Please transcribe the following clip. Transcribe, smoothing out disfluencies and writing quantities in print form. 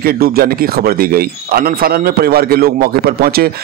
के डूब जाने की खबर दी गई। आनन फानन में परिवार के लोग मौके पर पहुंचे।